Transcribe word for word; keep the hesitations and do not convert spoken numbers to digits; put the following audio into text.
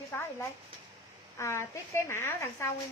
Có thì lấy. À, tiếp cái mã áo đằng sau nguyên.